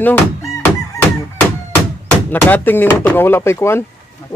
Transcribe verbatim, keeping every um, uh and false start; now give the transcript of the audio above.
No. Nakating nimo to nga wala pay kuan.